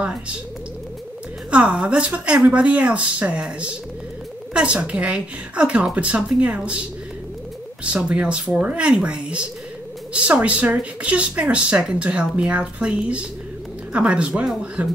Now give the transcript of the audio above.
Eyes. Ah, that's what everybody else says. That's okay. I'll come up with something else. Something else for anyways. Sorry, sir. Could you spare a second to help me out, please? I might as well.